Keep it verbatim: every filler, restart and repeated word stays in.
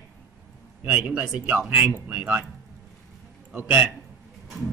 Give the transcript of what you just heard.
Như vậy chúng ta sẽ chọn hai mục này thôi. Ok.